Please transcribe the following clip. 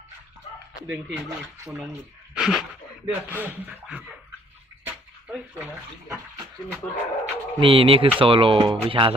ดึงทีนี่คุณนมหลุด เดือด เฮ้ยเดี๋ยวนะ ที่มันซุด นี่คือโซโลวิชา